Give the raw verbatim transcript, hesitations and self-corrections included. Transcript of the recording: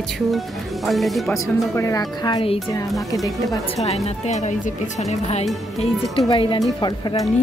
কিছু অলরেডি পছন্দ করে রাখা। আর এই যে আমাকে দেখতে পাচ্ছ আয়নাতে, আর ওই যে পেছনে ভাই, এই যে টুবাই রানী ফরফরানি।